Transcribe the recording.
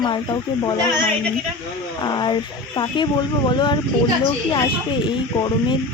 আর কাউকে বলা হয়নি। আর কাকে বলবো বলো, আর বললেও কি আসবে এই গরমের।